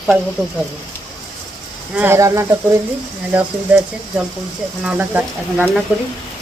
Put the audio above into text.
পারবো তো উঠাবো। হ্যাঁ, রান্নাটা করে নিই, নাহলে অসুবিধা আছে। জল পড়ছে এখন, অনেক কাজ, এখন রান্না করি।